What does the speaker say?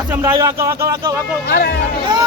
আমরা আয়ো, আগাও, আগাও, আগাও, আগাও।